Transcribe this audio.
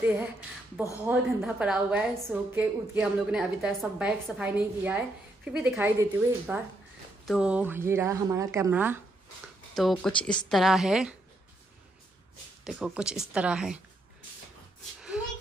है, बहुत गंदा पड़ा हुआ है। सो के उठ के हम लोगों ने अभी तक सब बैग सफाई नहीं किया है, फिर भी दिखाई देते हुए एक बार। तो ये रहा हमारा कैमरा, तो कुछ इस तरह है, देखो कुछ इस तरह है।